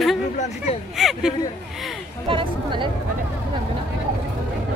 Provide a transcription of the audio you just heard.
Group लानोसै दे।